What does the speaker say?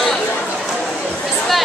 Respect.